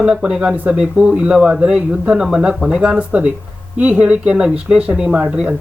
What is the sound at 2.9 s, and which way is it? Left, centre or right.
Speech, right.